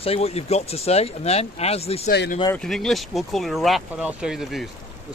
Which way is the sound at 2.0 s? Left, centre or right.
Left.